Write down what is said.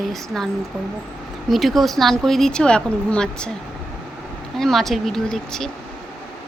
স্নান করব। মিঠুকেও স্নান করিয়ে দিচ্ছি, ও এখন ঘুমাচ্ছে। আমি মাছের ভিডিও দেখছি।